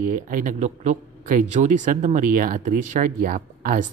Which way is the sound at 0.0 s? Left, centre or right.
Right.